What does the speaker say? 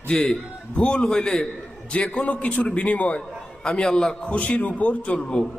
যে ভুল হইলে যে কোনো কিছুর বিনিময় আমি আল্লাহর খুশির উপর চলবো।